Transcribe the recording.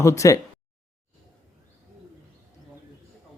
হচ্ছে।